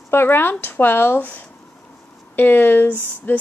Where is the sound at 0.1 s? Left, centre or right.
Left.